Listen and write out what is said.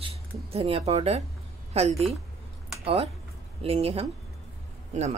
धनिया पाउडर, हल्दी और लेंगे हम नमक।